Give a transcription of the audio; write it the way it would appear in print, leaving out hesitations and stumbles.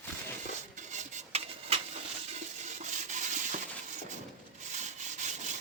(no speech)